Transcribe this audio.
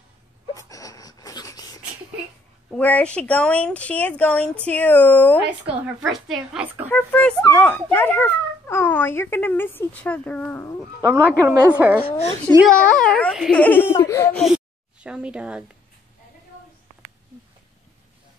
Where is she going? She is going to high school. Her first day of high school. Her first, no, not her. Oh, you're gonna miss each other. I'm not gonna miss her. You are. Okay. Show me, dog.